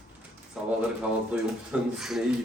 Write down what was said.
Sabahları kahvaltıda yumurtanın üstüne iyi.